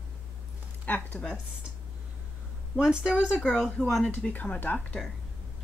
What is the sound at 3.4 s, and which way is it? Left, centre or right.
Speech, centre.